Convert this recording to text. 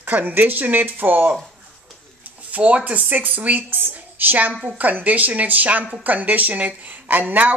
Condition it for 4 to 6 weeks. Shampoo, condition it, shampoo, condition it. And now